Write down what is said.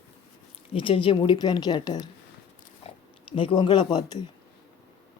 நீ செஞ்சு முடிப்பேன்னு கேட்டார். இன்னைக்கு உங்களை பார்த்து.